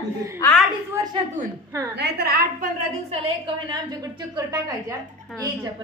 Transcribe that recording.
2.5 वर्षातून, नाहीतर 8-15 दिवसाला एक होईना आमच्याकडे चक्कर टाकायच्या, यायच्या. पण.